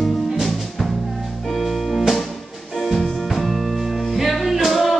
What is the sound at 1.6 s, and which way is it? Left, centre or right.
Music, centre.